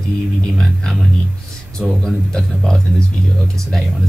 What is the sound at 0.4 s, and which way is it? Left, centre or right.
Speech, centre.